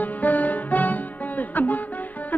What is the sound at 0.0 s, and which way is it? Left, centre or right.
Music, left.